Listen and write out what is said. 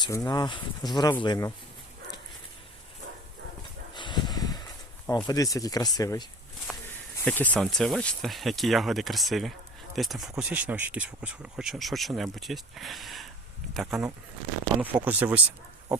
На журавлину. О, подивіться, який красивий. Яке сонце, бачите, які ягоди красиві. Десь там фокус є, чи якийсь фокус, хоч що-небудь є. Так, ану фокус з'явився. Оп.